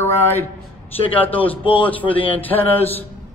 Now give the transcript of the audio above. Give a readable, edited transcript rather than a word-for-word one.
Ride. Check out those bullets for the antennas.